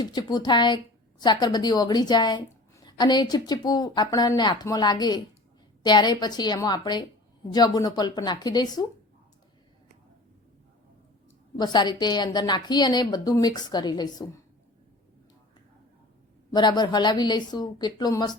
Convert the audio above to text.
ચીપચીપું થાય, સાકર બધી ઓગળી જાય અને ચીપચીપું આપણને હાથમાં લાગે ત્યારે પછી એમાં આપણે જાંબુનો પલ્પ નાખી દઈશું. બસ, આ રીતે અંદર નાખી અને બધું મિક્સ કરી લઈશું. બરાબર હલાવી લઈશું. કેટલો મસ્ત.